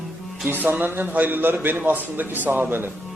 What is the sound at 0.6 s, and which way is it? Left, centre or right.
A man's voice, right.